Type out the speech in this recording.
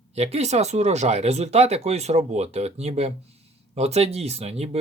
Якийсь у вас урожай, результат якоїсь роботи. От ніби, оце дійсно, ніби.